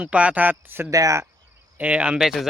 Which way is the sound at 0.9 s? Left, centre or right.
Right.